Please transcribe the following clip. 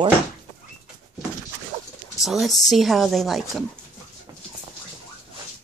So let's see how they like them.